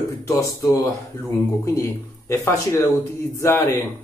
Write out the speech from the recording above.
Piuttosto lungo, quindi è facile da utilizzare.